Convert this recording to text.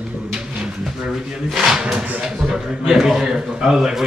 Can I read the other? Yeah, go. I was like, wait.